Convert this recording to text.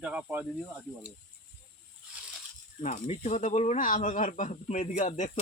টাকা পরে দিয়ে দিও, আর কি বলবো। না, মিথ্যে কথা বলবো না, আমার আর তুমি এদিকে আর দেখছো।